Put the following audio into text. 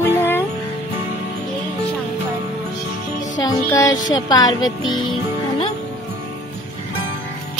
है शंकर पार्वती है ना।